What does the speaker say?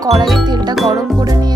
কড়াইয়ে তেলটা গরম করে নিয়ে।